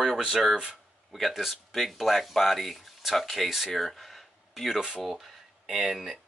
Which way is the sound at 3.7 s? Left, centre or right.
Centre.